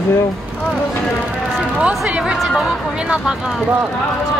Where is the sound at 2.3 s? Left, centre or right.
Centre.